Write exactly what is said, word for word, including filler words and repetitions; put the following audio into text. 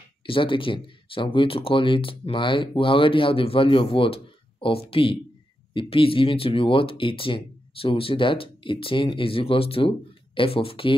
Is that taken? So I'm going to call it my, we already have the value of what? Of P. The P is given to be what? eighteen. So we see that eighteen is equals to f of k.